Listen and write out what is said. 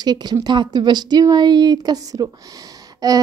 المشاكل متاع الدبش ديما يتكسروا.